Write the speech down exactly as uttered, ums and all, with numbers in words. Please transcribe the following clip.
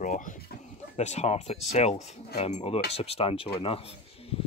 Broch. This hearth itself, um, although it's substantial enough,